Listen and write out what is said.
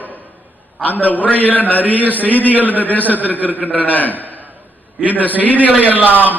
அந்த உரையில நிறைய செய்திகள் இந்த தேசத்திற்கு இருக்கின்றன. இந்த செய்திகளை எல்லாம்